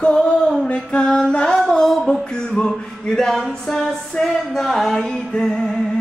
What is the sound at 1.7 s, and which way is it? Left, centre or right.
Music, centre.